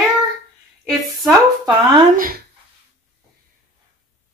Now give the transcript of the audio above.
It's so fun.